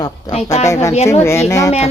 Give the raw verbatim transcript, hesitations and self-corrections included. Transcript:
ให้ตามทะเบียนรถอีกเนาะแม่